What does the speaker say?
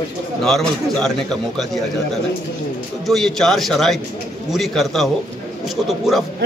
Normal गुजारने का मौका दिया जाता है। तो जो ये चार शराइत पूरी करता हो उसको तो पूरा।